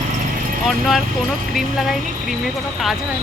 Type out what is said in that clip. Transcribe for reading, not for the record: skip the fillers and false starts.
অন্য আর কোনো ক্রিম লাগাইনি, ক্রিমে কোনো কাজ হয়।